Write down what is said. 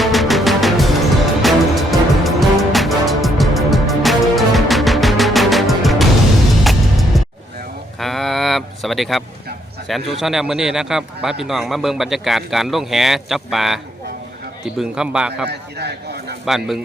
ครับ สวัสดีครับ แสนสุข Channel มื้อนี้นะครับพาพี่น้องมาเบิ่งบรรยากาศการลงแหจับปลา ที่บึงคำบาครับ บ้านบึง